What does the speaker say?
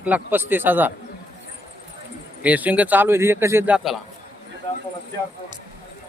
1,35,000. हे शिंग चालू आहे, हे कसे आहेत दाताला?